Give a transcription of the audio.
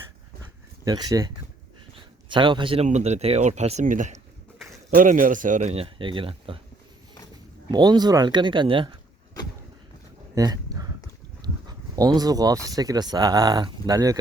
역시 작업하시는 분들이 되게 오늘 밝습니다. 얼음이 얼었어요, 얼음이요. 여기는 또. 뭐 온수를 할 거니까요. 예. 온수 고압 세척기로 싹 날릴.